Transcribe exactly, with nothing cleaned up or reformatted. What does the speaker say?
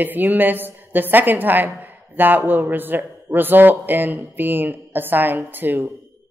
If you miss the second time, that will res- result in being assigned to.